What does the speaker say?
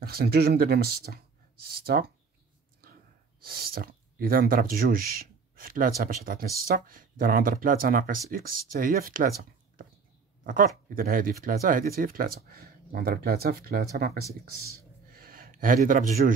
خصني بجوج ندير لهم 6 6 6. إذا ضربت جوج في 3 باش تعطيني 6، إذا غنضرب 3 ناقص x حتى هي في 3، d'accord. إذا هادي في 3، هادي حتى هي في 3، نضرب 3 في 3 ناقص x. هادي ضربت جوج.